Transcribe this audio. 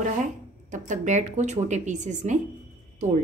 रहा है तब तक ब्रेड को छोटे पीसेस में तोड़।